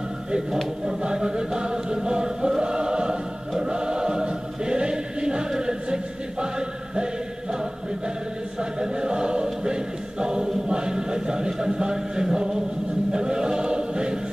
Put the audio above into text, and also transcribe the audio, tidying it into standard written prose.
They called for 500,000 more, hurrah, hurrah. In 1865, they talked rebellion, strife, and we'll all drink stone wine when Johnny comes marching home. And we'll all drink.